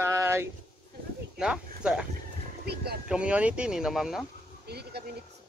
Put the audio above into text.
No? Sa community ni no, ma'am, no? Dili di community.